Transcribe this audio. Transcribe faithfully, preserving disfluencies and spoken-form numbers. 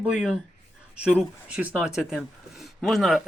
Шуруп шістнадцять. Можна.